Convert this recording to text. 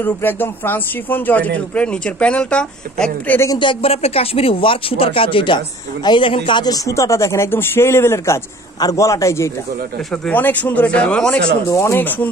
উপরে একদম France chiffon জর্জেটের উপরে নিচের প্যানেলটা, এটা কিন্তু একবার আপনি কাশ্মীরি ওয়ার্ক সুতার কাজ যেটা। এই দেখেন কাজের সুতাটা দেখেন একদম সেই লেভেলের কাজ। আর গলাটাই যেটা অনেক সুন্দর, এটা অনেক সুন্দর, অনেক সুন্দর।